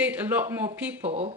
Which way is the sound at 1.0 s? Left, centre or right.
Right.